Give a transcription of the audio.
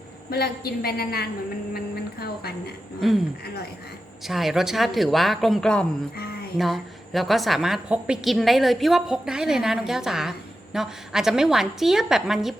เวลากินไปนานๆเหมือนมันเข้ากันนะ อืม อร่อยค่ะ ใช่ รสชาติถือว่ากลมกล่อม ใช่ เนาะแล้วก็สามารถพกไปกินได้เลย พี่ว่าพกได้เลยนะน้องแก้วจ๋าเนาะอาจจะไม่หวานเจี๊ยบแบบมันญี่